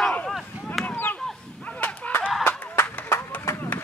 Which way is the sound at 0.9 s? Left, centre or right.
Left.